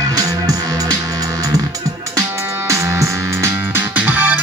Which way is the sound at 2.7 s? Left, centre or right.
Right.